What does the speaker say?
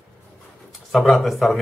С обратной стороны.